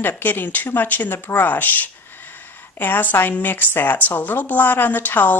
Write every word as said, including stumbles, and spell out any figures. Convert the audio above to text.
Up getting too much in the brush as I mix that. So a little blot on the towel.